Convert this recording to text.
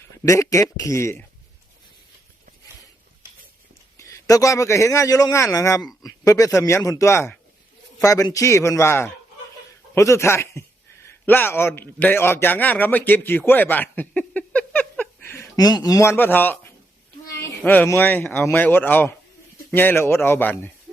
เด็กเก็บขี้ แต่ก่อนเพิ่นก็เฮ็ดงานอยู่โรงงานล่ะครับ เพิ่นเป็นเสมียนพุ้นตั๊ว ฝ่ายบัญชีเพิ่นว่า ผลสุดท้าย ลาออก ได้ออกจากงานครับ มาเก็บขี้ควายบาด ม่วนบ่เฒ่า เมื่อย เออ เมื่อย เอา เมื่อยอดเอา ใหญ่แล้วอดเอาบาดนี่